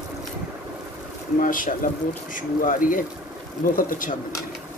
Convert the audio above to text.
माशाअल्लाह बहुत खुशबू आ रही है, बहुत अच्छा बना।